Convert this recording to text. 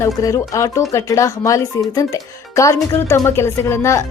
ನೌಕರರು, ಆಟೋ, ಕಟ್ಟಡ, ಹಮಾಲಿ ಸೇರಿದಂತೆ ಕಾರ್ಮಿಕರು ತಮ್ಮ ಕೆಲಸಗಳನ್ನು.